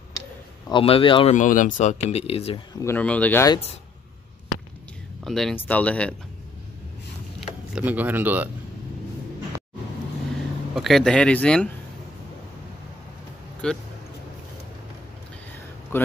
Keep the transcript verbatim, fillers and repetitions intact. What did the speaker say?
Oh, maybe I'll remove them so it can be easier. I'm gonna remove the guides and then install the head. Let me go ahead and do that. Okay, the head is in. Good. I'm gonna